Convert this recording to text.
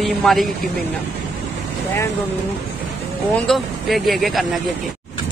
मारी कीती बेइयां। रैह्न दो मीनू, औन दो, फिर अग्गें अग्गें करना अग्गें अग्गें।